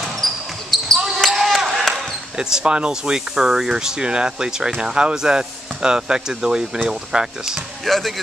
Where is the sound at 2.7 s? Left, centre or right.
Right.